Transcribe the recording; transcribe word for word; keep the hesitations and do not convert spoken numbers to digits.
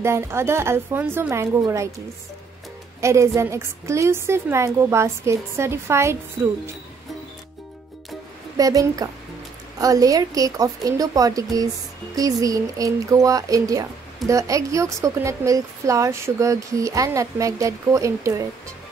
Than other Alphonso mango varieties. It is an exclusive Mango Basket certified fruit. Bebinca, a layer cake of Indo-Portuguese cuisine in Goa, India. The egg yolks, coconut milk, flour, sugar, ghee and nutmeg that go into it.